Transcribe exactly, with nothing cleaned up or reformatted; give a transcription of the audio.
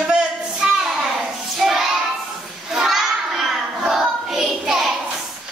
Wec. Cześć, Kopi Tec.